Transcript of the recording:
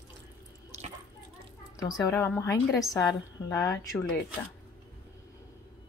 Entonces ahora vamos a ingresar la chuleta.